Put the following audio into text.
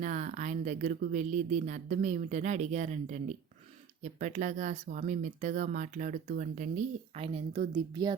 ఆయన దగ్గరకు వెళ్ళి దీని అర్థం ఏమిటని అడిగారంటండి. ఎప్పట్లాగా ఆ స్వామి మెత్తగా మాట్లాడుతూ అంటండి, ఆయన ఎంతో దివ్య.